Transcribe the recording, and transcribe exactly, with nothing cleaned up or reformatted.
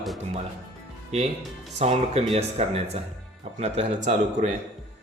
तुम्हाला हे साऊंड कमी जास्त करण्याचं आहे. आपण आता ह्याला चालू करूया.